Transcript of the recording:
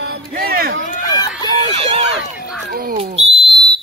Hit him! Oh.